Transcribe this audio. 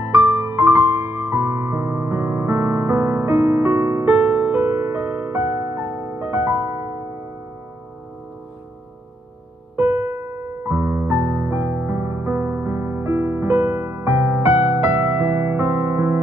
(no speech)